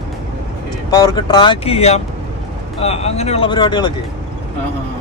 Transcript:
അപ്പൊ അവർക്ക് ട്രാക്ക് ചെയ്യാം, അങ്ങനെയുള്ള പരിപാടികളൊക്കെ.